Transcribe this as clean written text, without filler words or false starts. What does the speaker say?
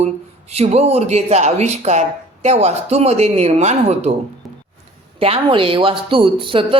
शुभ ऊर्जेचा आविष्कार त्या वास्तूमध्ये निर्माण होतो. त्यामुळे वास्तूत सतत.